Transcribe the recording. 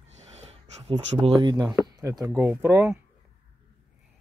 Чтобы лучше было видно, это GoPro.